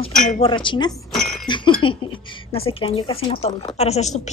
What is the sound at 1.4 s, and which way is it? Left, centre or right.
Clink, centre.